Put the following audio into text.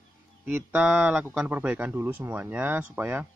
Kita lakukan perbaikan dulu semuanya supaya